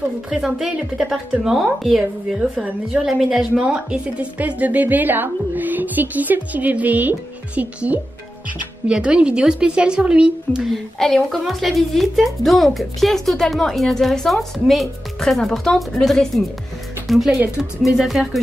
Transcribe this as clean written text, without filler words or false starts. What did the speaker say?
Pour vous présenter le petit appartement et vous verrez au fur et à mesure l'aménagement et cette espèce de bébé là. C'est qui ce petit bébé? C'est qui? Bientôt une vidéo spéciale sur lui. Allez, on commence la visite. Donc, pièce totalement inintéressante, mais très importante, le dressing. Donc là, il y a toutes mes affaires que